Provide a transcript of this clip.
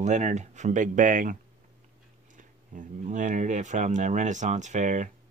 Leonard from Big Bang. Leonard from the Renaissance Fair.